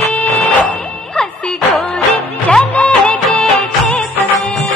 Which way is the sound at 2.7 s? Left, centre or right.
Left.